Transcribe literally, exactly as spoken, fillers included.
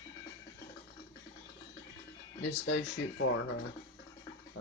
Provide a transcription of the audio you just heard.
This does shoot far, huh?